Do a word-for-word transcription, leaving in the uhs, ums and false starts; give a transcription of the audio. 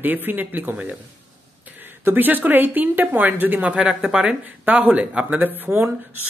Definitely কমে যাবে। তো বিশেষ করে এই তিনটে পয়েন্ট যদি মাথায় রাখতে পারেন, তাহলে আপনাদের ফোন।